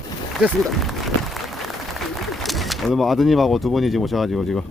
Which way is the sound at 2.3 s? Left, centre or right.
Centre.